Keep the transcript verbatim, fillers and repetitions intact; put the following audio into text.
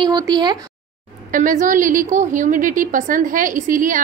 होती है। Amazon lily को ह्यूमिडिटी पसंद है, इसीलिए।